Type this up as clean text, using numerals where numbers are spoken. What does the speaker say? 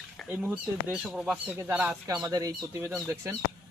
এই মুহূর্তে দেশ ও প্রবাস থেকে যারা আজকে আমাদের এই প্রতিবেদন দেখছেন,